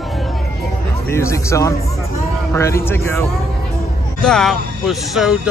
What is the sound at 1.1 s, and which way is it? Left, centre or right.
Speech, centre.